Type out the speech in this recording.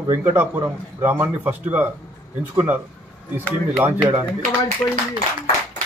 వెంకటాపురం గ్రామాన్ని ఫస్ట్గా ఎంచుకున్నారు ఈ స్కీమ్ని లాంచ్ చేయడానికి.